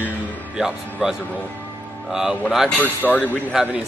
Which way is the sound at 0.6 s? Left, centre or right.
Centre.